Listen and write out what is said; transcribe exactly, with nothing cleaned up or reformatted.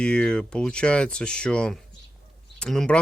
І виходить, що мембрана.